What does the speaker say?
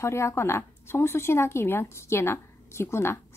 처리하거나 송수신하기 위한 기계나 기구나.